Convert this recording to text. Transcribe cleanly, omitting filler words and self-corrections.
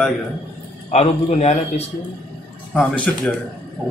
गया है। आरोपी को न्यायालय पेश किया? हाँ, निश्चित किया गया।